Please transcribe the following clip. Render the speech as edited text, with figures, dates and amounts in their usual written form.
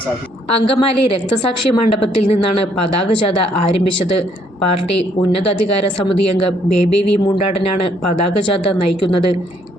അങ്കമാലി രക്തസാക്ഷി മണ്ഡപത്തിൽ നിന്നാണ് പതാക ജാഥ ആരംഭിച്ചത്. പാർട്ടി ഉന്നതാധികാര സമിതി അംഗം ബേബി വി മുണ്ടാടനാണ് പതാക ജാഥ നയിക്കുന്നത്.